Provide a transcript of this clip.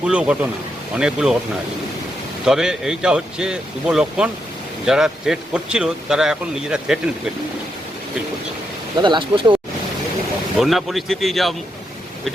ঘটনা, অনেকগুলো ঘটনা আছে। তবে এইটা হচ্ছে শুভ লক্ষণ। যারা থ্রেট করছিল তারা এখন নিজেরা থ্রেটেন্ড ফিল করছে। দাদা, লাস্ট প্রশ্ন। বন্যা পরিস্থিতি যা।